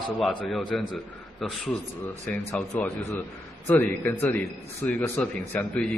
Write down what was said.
瓦左右这样子的数值先操作，就是这里跟这里是一个射频相对应。